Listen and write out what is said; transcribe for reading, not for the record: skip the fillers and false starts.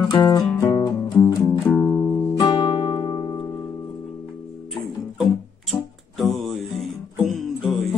1, 2, 1, 2.